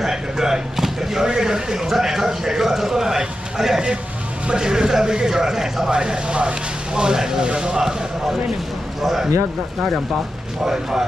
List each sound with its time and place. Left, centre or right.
0.0 s a sound: centre
1.3 s a man's voice: right
5.9 s speech: right
7.4 s speech: right
9.0 s a man's voice: centre
10.6 s a man's voice: centre